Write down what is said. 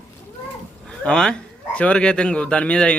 అవా చివరికి అయితే ఇంక దాని మీద.